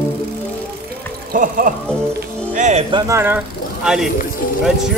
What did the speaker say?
Oh, oh. Eh, pas mal, hein. Allez, Mathieu.